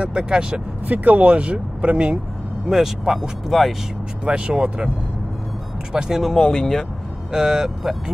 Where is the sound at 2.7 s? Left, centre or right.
Centre.